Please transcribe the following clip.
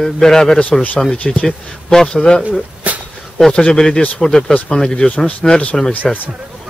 Berabere sonuçlandı 2-2. Bu hafta da Ortaca Belediyespor deplasmanına gidiyorsunuz. Neler söylemek istersin?